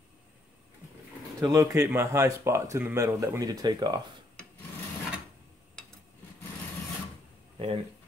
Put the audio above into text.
to locate my high spots in the metal that we need to take off. And